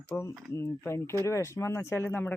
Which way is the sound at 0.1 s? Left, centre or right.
Left.